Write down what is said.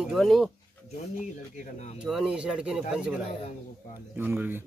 Johnny लड़के का नाम, जॉनी इस लड़के ने पंच बनाया।